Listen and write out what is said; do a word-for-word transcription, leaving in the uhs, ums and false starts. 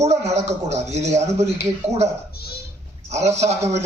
கூட நடக்கக்கூடாது, இதை அனுமதிக்க கூடாது. அரசாங்கம்.